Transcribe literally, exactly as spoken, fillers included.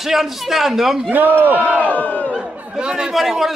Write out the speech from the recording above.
Actually understand them? No! Does anybody want to